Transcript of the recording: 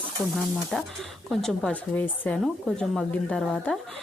అనమాట. కొంచెం పసుపు వేసాను. కొంచెం మగ్గిన తర్వాత.